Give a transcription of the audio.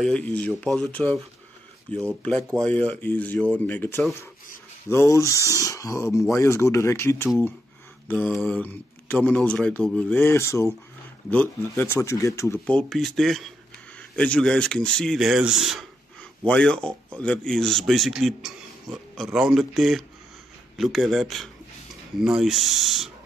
Is your positive, your black wire is your negative. Those wires go directly to the terminals right over there, so that's what you get to the pole piece there. As you guys can see, it has wire that is basically around it there. Look at that, nice.